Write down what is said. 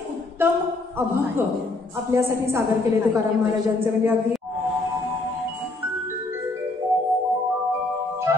उत्तम अभंग आपल्यासाठी सादर केले तुकाराम महाराजांचे, म्हणजे अगदी.